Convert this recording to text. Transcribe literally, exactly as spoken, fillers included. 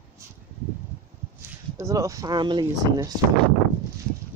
There's a lot of families in this one.